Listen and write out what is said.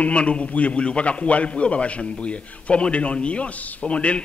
Moun mande w pou priye pou li, ou pa ka kouri al priye, ou pa machann priyè. Fò w mande l an niyans, fò w mande l.